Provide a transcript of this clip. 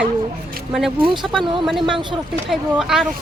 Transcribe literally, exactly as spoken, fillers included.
Mane mungsa pano mane mangso rok tui phaibo aro.